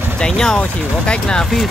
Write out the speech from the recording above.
Tránh nhau chỉ có cách là phi.